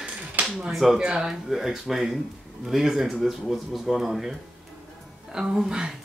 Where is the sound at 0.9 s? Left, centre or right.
Right.